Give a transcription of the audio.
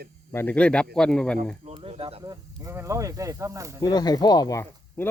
บัดนี้ก็เลยดับก่อนมาบัดนี้ รถเลยดับเลยมันเราอยากได้ซ้ำนั่น มึงเราให้พ่อบ่